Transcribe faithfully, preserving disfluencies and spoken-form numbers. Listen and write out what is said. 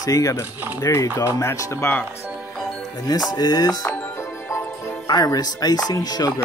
See, you got to, there you go, match the box. And this is Iris Icing Sugar.